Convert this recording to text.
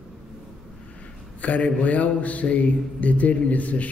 care voiau să-i determine să-și